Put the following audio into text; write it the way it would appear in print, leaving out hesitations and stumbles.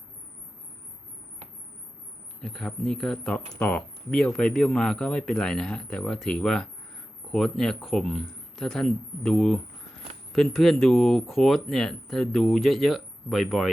นะครับนี่ก็ตอกเบี้ยวไปเบี้ยวมาก็ไม่เป็นไรนะฮะแต่ว่าถือว่า โค้ดเนี่ยคมถ้าท่านดู เพื่อนๆดูโค้ดเนี่ยถ้าดูเยอะๆบ่อยๆ